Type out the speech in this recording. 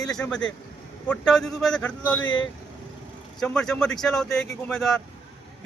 इलेक्शनमध्ये कोट्यावधी रुपयाचा खर्च चालू आहे. 100-100 रिक्षा लावते एक एक उमेदवार.